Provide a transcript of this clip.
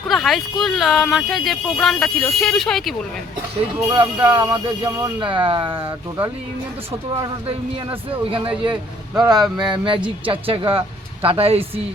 High school মাঠে যে প্রোগ্রামটা ছিল সে বিষয়ে কি বলবেন? সেই প্রোগ্রামটা আমাদের যেমন টোটালি ইউনিয়ন তো 17-18টা ইউনিয়ন আছে, ওইখানে যে ধরা ম্যাজিক চার চাকা, টাটা এসি।